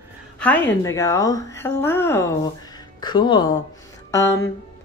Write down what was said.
Hi, Indigo. Hello. Cool.